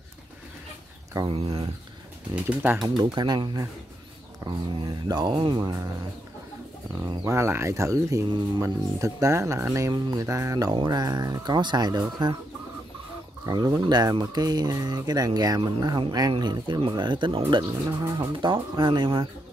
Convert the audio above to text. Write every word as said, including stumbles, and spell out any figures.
Còn chúng ta không đủ khả năng ha. Còn đổ mà qua lại thử thì mình thực tế là anh em người ta đổ ra có xài được ha. Còn cái vấn đề mà cái cái đàn gà mình nó không ăn thì cái mà cái tính ổn định của nó không tốt ha anh em ha.